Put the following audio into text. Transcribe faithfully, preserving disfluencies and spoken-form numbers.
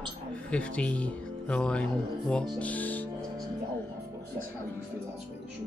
fifty-nine watts.